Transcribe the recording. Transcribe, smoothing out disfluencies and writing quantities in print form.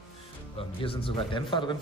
Hier sind sogar Dämpfer drin.